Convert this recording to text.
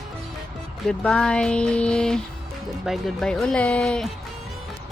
Goodbye. Goodbye, goodbye uli.